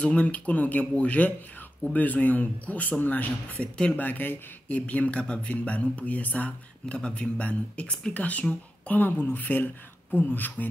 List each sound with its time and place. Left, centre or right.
0.0 s speech: left
3.5 s speech: centre
4.0 s speech: left